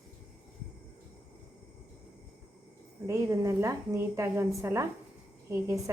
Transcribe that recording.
ನೋಡಿ, ಇದನ್ನೆಲ್ಲ ನೀಟಾಗಿ ಒಂದು ಸಲ ಹೀಗೆ.